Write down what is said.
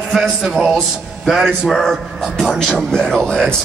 Festivals, that is where a bunch of metalheads.